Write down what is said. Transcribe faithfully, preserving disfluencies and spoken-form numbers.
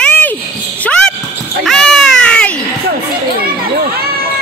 Hey! Shot! Ay!